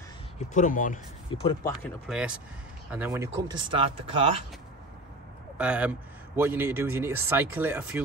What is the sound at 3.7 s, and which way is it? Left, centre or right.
Speech, right.